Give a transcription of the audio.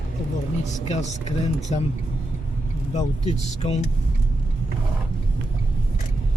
Obornicka, skręcam w Bałtycką.